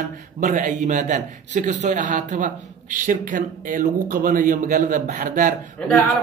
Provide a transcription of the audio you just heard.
Marra ay yimaadaan. Si kastoo ay ahaataba, shirkan ee lagu qabanayo magaalada Baxardaar.